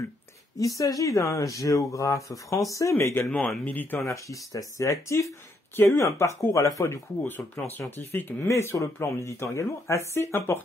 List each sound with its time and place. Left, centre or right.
0.6 s speech: left
3.3 s speech: centre
4.0 s speech: left
8.5 s speech: left